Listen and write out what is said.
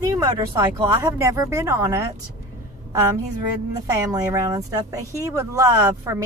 New motorcycle. I have never been on it. He's ridden the family around and stuff, but he would love for me.